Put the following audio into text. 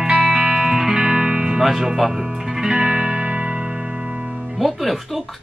ディマジオパフ。もっとね、太く